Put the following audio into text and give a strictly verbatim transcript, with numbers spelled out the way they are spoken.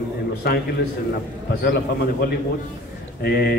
En Los Ángeles, en la Paseo de la Fama de Hollywood. Eh,